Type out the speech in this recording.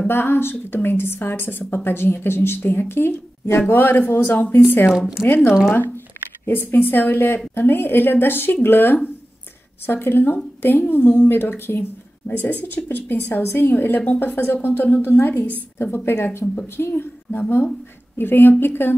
Baixo, que também disfarça essa papadinha que a gente tem aqui. E agora eu vou usar um pincel menor. Esse pincel, ele é da Sheglam, só que ele não tem um número aqui. Mas esse tipo de pincelzinho, ele é bom para fazer o contorno do nariz. Então, eu vou pegar aqui um pouquinho na mão e venho aplicando.